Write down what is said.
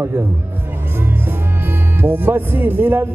Mon Massy Milan.